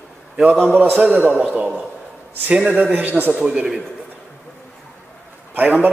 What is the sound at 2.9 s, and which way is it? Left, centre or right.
Speech, right.